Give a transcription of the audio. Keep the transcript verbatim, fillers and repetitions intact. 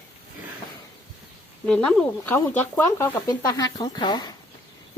เล่นน้ำลูกเขาหูจักความเขาก็เป็นตาหักของเขา